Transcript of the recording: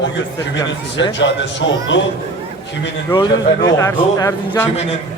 Bugün kiminin Göstereceğim size. Seccadesi oldu, kiminin kefeni Gördüğünüz gibi oldu, Erzincan kiminin